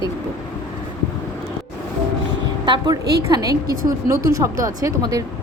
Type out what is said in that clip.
দেখব। তারপর এইখানে কিছু নতুন শব্দ আছে তোমাদের।